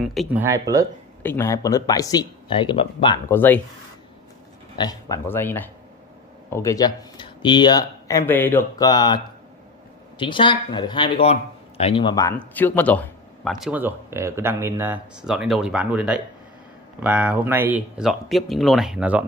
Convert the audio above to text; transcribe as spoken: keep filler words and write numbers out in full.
ích mười hai Plus, ích mười hai Plus bãi xịn. Đấy, cái bản có dây. Đây, bản có dây như này. Ok chưa? Thì uh, em về được uh, chính xác là được hai mươi con. Đấy, nhưng mà bán trước mất rồi, bán trước mất rồi. Cứ đăng lên, uh, dọn lên đâu thì bán luôn đến đấy. Và hôm nay dọn tiếp những lô này là dọn.